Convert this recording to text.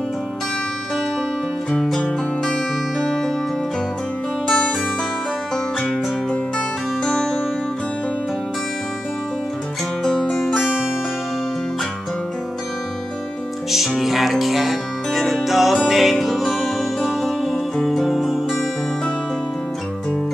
She had a cat and a dog named Lou.